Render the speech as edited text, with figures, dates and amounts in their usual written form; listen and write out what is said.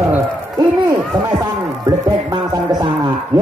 Ini semesan bledek mangsan kesanga.